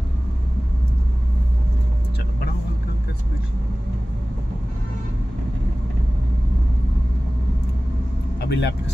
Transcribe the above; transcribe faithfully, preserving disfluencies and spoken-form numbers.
चलो बढ़ाओ हल्का हल्का स्पीड। अभी लेफ्ट।